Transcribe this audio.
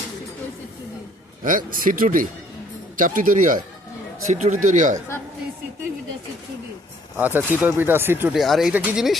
হ্যাঁ, সিটরুটি চাপটি তৈরি হয়, সিটরুটি তৈরি হয়। আচ্ছা, চিতই পিঠা, সিটরুটি। আর এইটা কি জিনিস?